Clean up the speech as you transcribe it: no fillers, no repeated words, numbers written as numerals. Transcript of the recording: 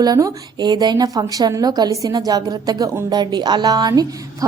ఏదైనా ఫంక్షన్లో కలిసినా జాగ్రత్తగా ఉండండి. అలా అని.